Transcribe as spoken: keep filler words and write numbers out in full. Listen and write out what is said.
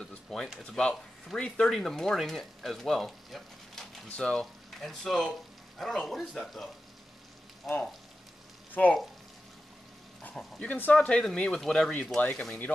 At this point. It's about three thirty in the morning as well. Yep. And so... And so, I don't know, what is that though? Oh. So... You can saute the meat with whatever you'd like. I mean, you don't